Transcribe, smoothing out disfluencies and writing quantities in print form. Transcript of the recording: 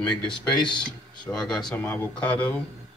Make the space. So I got some avocado.